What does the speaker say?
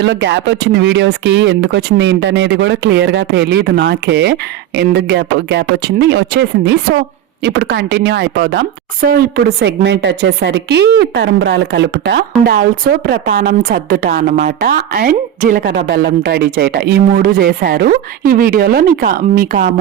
Gap వచ్చింది వీడియోస్కి, ఎందుకు వచ్చింది ఏంటనేది కూడా క్లియర్గా తెలియదు నాకే, ఎందుకు గ్యాప్ వచ్చింది, వచ్చేసింది. సో ఇప్పుడు కంటిన్యూ అయిపోదాం. సో ఇప్పుడు సెగ్మెంట్ వచ్చేసరికి తరంబ్రాలు కలుపుట అండ్ ఆల్సో ప్రతానం సర్దుట అనమాట, అండ్ జీలకర్ర బెల్లం రెడీ చేయట, ఈ మూడు చేశారు. ఈ వీడియోలో మీకు ఆ